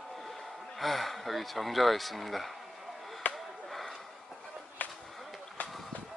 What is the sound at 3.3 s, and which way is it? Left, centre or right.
Chop, centre.